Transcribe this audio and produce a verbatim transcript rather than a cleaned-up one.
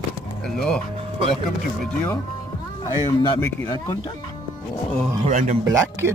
Hello, welcome to video. I am not making eye contact. Oh, random black kid.